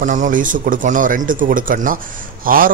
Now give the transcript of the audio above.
பண்ணணும், லீஸு கொடுக்கணும், ரெண்டுக்கு கொடுக்கணும்னா 6.